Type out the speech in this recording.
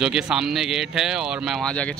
जो कि सामने गेट है, और मैं वहाँ जाके।